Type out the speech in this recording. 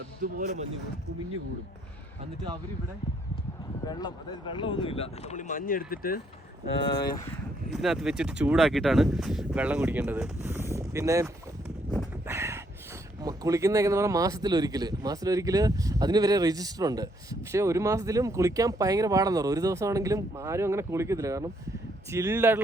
അതുപോലെ മഞ്ഞ് കുമിഞ്ഞു കൂടും. എന്നിട്ട് അവരിവിടെ വെള്ളം, അതായത് വെള്ളമൊന്നുമില്ല, നമ്മൾ ഈ മഞ്ഞെടുത്തിട്ട് ഇതിനകത്ത് വെച്ചിട്ട് ചൂടാക്കിയിട്ടാണ് വെള്ളം കുടിക്കേണ്ടത്. പിന്നെ കുളിക്കുന്നതൊക്കെ എന്ന് പറഞ്ഞാൽ മാസത്തിലൊരിക്കൽ അതിന് വരെ രജിസ്റ്റർ ഉണ്ട്. പക്ഷേ ഒരു മാസത്തിലും കുളിക്കാൻ ഭയങ്കര പാടെന്ന് പറയും. ഒരു ദിവസമാണെങ്കിലും ആരും അങ്ങനെ കുളിക്കത്തില്ല, കാരണം ചിൽഡായിട്ടുള്ള.